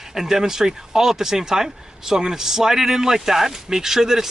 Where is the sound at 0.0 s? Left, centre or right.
Centre.